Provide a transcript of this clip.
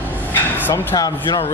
Sometimes you don't.